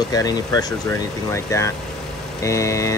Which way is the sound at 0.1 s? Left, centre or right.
Centre.